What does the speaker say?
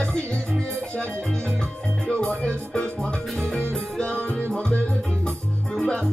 See it's real tragedy. Though I express my feelings down in my melodies. Bring back.